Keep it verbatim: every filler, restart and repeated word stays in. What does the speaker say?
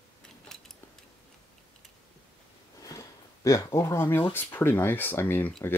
But yeah, overall, I mean, it looks pretty nice. I mean, again,